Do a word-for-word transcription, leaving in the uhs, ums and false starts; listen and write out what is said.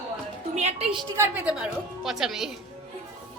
তুমি একটা স্টিকার পেতে পারো। পচা মেয়ে।